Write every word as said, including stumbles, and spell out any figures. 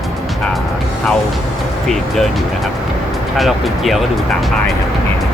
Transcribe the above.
อ่าเพลา feed เดินอยู่นะครับ ถ้าเรากึ่งเกลียวก็ดูตามป้ายนะครับนี่